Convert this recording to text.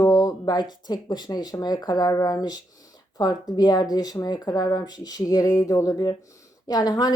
Belki tek başına yaşamaya karar vermiş, farklı bir yerde yaşamaya karar vermiş, işi gereği de olabilir. Yani hane